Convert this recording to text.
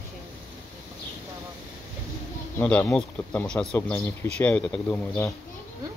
Ну да, музыку тут потому что особо не включают, я так думаю, да?